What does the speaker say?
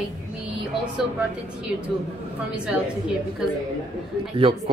We also brought it here from Israel to here because I